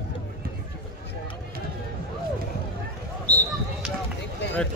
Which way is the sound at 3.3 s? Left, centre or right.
Centre.